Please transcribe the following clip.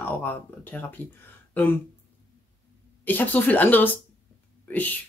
Aura-Therapie. Ich habe so viel anderes. Ich